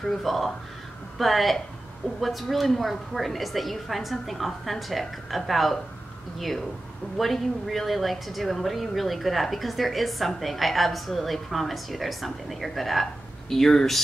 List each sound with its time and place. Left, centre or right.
0.0 s a woman's voice: centre
7.2 s a woman's voice: centre